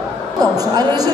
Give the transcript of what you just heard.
Dobrze, ale jeżeli